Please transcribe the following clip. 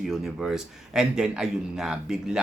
Universe. And then ayun nga, bigla